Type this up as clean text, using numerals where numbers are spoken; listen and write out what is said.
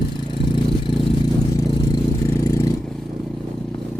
(no speech)